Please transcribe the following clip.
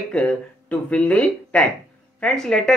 To fill the tank. Friends, let